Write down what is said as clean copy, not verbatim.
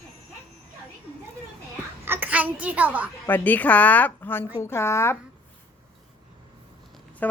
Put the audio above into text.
아, 간지러워. สวัสดีครับฮอนคูครับ